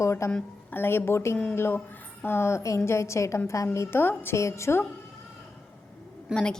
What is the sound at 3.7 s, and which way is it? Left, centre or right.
Speech, left.